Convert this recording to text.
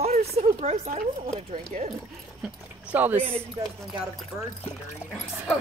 Water's so gross, I wouldn't want to drink it. It's all this. Granted, he does drink out of the bird feeder, you know. So.